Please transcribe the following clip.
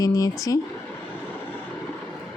নিয়েছি।